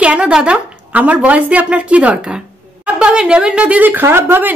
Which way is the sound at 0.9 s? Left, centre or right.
Right.